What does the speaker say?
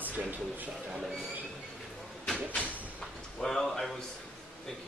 Gentle shutdown animation. Yep. Well, I was thinking.